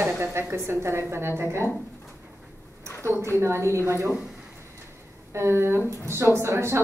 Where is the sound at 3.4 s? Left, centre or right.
Right.